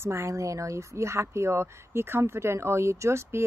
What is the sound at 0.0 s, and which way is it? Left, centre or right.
Speech, right.